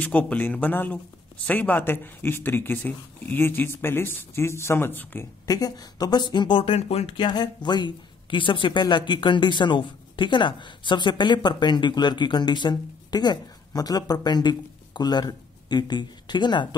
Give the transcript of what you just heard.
इसको प्लेन बना लो, सही बात है। इस तरीके से ये चीज पहले चीज समझ चुके हैं, ठीक है। तो बस इंपॉर्टेंट पॉइंट क्या है, वही कि सबसे पहला की कंडीशन ऑफ, ठीक है ना, सबसे पहले परपेंडिकुलर की कंडीशन, ठीक है, मतलब परपेंडिकुलरिटी, ठीक है ना। तो।